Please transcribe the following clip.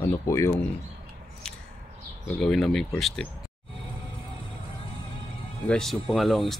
Ano po yung gagawin namin first step. Guys, yung pangalawang